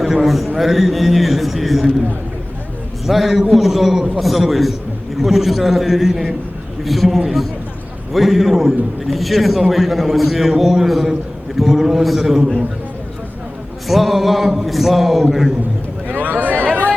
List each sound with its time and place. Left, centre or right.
0.0 s a man's voice: centre
3.1 s a man's voice: centre
13.8 s a man's voice: centre
16.0 s a sound: right